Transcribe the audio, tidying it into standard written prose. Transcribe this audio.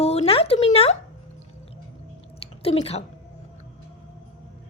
না, তুমি নাও, তুমি খাও।